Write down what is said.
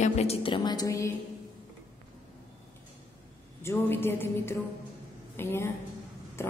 આપણે ચિત્રમાં જોઈએ. જો વિદ્યાર્થી મિત્રો, અહીંયા.